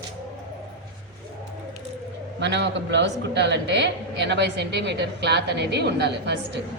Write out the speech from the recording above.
మనం ఒక blouse కుట్టాలంటే 80 centimetre cloth అనేది ఉండాలి ఫస్ట్.